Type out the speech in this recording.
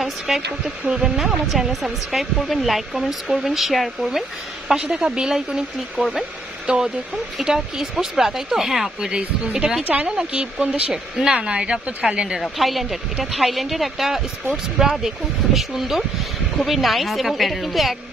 Subscribe করতে ভুলবেন না। আমার চ্যানেলে সাবস্ক্রাইব করবেন, লাইক কমেন্টস করবেন, শেয়ার করবেন, পাশে থাকা বেল আইকনে ক্লিক করবেন। তো দেখুন, এটা কি স্পোর্টস ব্রা, তাই তো? হ্যাঁ আপু, এটা স্পোর্টস। এটা কি চায়না নাকি কোন দেশের? না না, এটা আপু থাইল্যান্ডের আপু। থাইল্যান্ডের। এটা থাইল্যান্ডের একটা স্পোর্টস ব্রা। দেখুন খুবই সুন্দর, খুবই নাইস, এবং এটা কিন্তু।